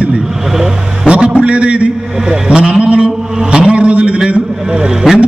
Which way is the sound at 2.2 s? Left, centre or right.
Centre.